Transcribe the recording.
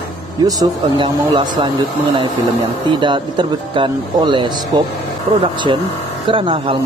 Yusuf enggan mengulas lanjut mengenai filem yang tidak diterbitkan oleh Scope Production kerana hal.